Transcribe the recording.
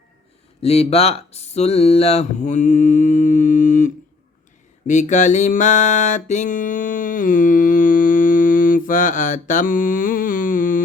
লিবাসুল লাহুন বিকালিমাতিন ফাআতাম।